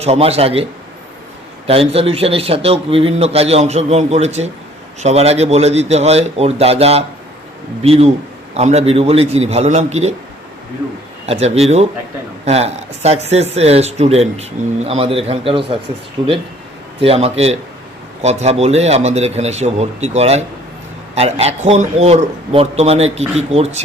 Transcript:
6 মাস আগে টাইম সলিউশনের সাথেও বিভিন্ন কাজে অংশগ্রহণ করেছে। সবার আগে বলে দিতে হয়, ওর দাদা বীরু, আমরা বীরু বলেই চিনি, ভালো নাম কি রে? আচ্ছা, বীরু, হ্যাঁ, সাকসেস স্টুডেন্ট, আমাদের এখানকারও সাকসেস স্টুডেন্ট। সে আমাকে কথা বলে আমাদের এখানে সেও ভর্তি করায়। আর এখন ওর বর্তমানে কি কি করছে।